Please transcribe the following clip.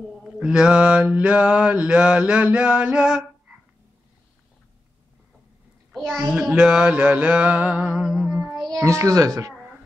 Ля-ля-ля-ля-ля-ля. Ля-ля-ля. Не слезай, Саш.